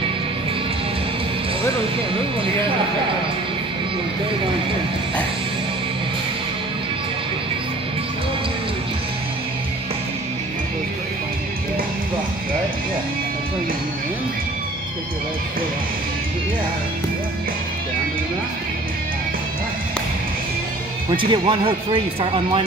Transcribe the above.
I literally can't move when you guys are right? Yeah. I turn your knee in, take your leg straight out. Yeah. Yeah. Down to the mat. Out. Once you get one hook free, you start unwinding.